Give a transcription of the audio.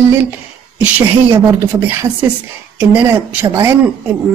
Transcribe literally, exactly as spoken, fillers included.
الشهية برضو، فبيحسس ان أنا شبعان.